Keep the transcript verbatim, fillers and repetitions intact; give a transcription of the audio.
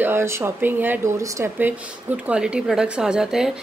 Shopping है, door step पे good quality products आ जाते हैं।